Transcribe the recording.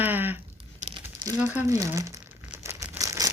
นี่ก็ข้าวเหนียว